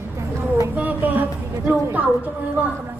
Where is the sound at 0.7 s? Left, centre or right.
Right.